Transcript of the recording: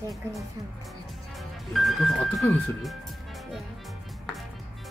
逆に寒くなっちゃう。いや、お父さんあったかいのする？いや。